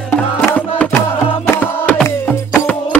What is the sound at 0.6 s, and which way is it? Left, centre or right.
Music, left.